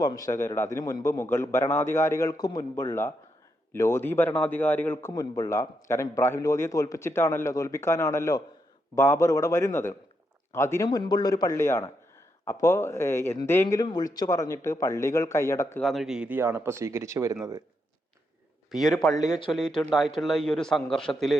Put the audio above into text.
വംശകരുടെ, അതിനു മുൻപ് മുഗൾ ഭരണാധികാരികൾക്ക് മുൻപുള്ള, ലോധി ഭരണാധികാരികൾക്ക് മുൻപുള്ള, കാരണം ഇബ്രാഹിം ലോധിയെ തോൽപ്പിക്കാനാണല്ലോ ബാബർ ഇവിടെ വരുന്നത്. അതിനു മുൻപുള്ളൊരു പള്ളിയാണ്. അപ്പോൾ എന്തെങ്കിലും വിളിച്ചു പറഞ്ഞിട്ട് പള്ളികൾ കൈയടക്കുക എന്നൊരു രീതിയാണ് ഇപ്പോൾ സ്വീകരിച്ചു വരുന്നത്. ഈ ഒരു പള്ളിയെ ചൊല്ലിയിട്ടുണ്ടായിട്ടുള്ള ഈ ഒരു സംഘർഷത്തിൽ